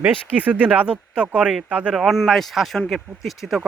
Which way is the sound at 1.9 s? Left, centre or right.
Centre.